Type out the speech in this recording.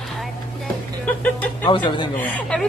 How is everything going?